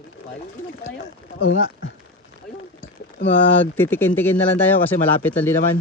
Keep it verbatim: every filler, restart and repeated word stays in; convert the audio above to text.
Oo nga. Magtitikin-tikin na lang tayo kasi malapit lang din naman.